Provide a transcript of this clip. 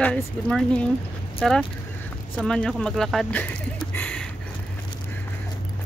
Guys, good morning. Tara, samahan niyo ako maglakad.